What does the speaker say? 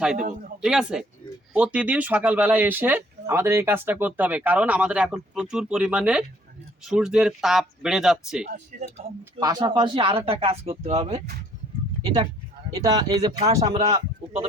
দেবো, ঠিক আছে? প্রতিদিন সকালবেলায় এসে আমাদের এই কাজটা করতে হবে, কারণ আমাদের এখন প্রচুর পরিমাণে সূর্যের তাপ বেড়ে যাচ্ছে। পাশাপাশি আর একটা কাজ করতে হবে, এটা এটা এই যে ফাঁস আমরা উৎপাদন।